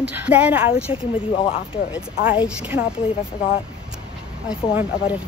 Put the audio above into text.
Then I will check in with you all afterwards. I just cannot believe I forgot my form of identification.